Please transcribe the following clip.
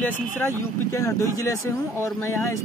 Mishra UP के हरदोई जिले से हूँ और मैं यहाँ इस